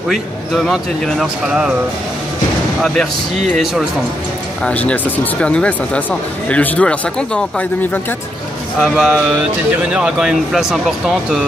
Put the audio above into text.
Oui, demain Teddy Riner sera là à Bercy et sur le stand. Ah génial, ça c'est une super nouvelle, c'est intéressant. Et le judo, alors ça compte dans Paris 2024? Ah bah Teddy Riner a quand même une place importante.